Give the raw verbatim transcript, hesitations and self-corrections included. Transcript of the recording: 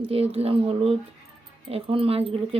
দিয়ে দিলাম হলুদ। এখন মাছগুলোকে।